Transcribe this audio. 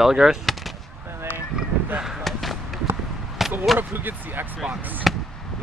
Elgarth. The war of who gets the Xbox.